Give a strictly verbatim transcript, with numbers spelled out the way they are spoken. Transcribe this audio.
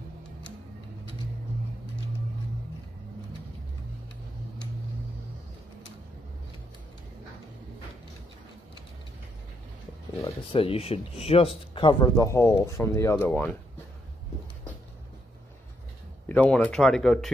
And like I said, you should just cover the hole from the other one. You don't want to try to go too